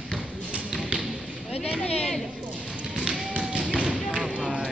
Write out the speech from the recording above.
Ouais, Daniel.